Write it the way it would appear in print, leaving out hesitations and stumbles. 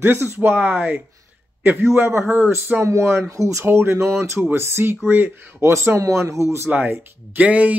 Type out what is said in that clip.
This is why if you ever heard someone who's holding on to a secret or someone who's like gay.